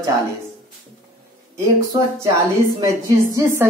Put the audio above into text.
140 में जिस जिस।